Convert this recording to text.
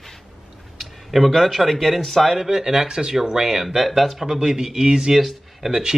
And we're gonna try to get inside of it and access your RAM. That's probably the easiest and the cheapest.